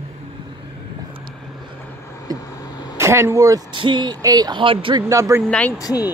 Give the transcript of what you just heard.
Kenworth T800 number 19.